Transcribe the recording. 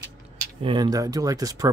And I do like this purple.